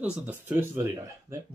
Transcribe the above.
It was in the first video. That